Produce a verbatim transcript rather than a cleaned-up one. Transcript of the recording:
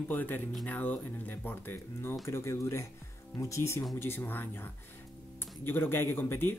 Determinado en el deporte. No creo que dures muchísimos, muchísimos años. Yo creo que hay que competir.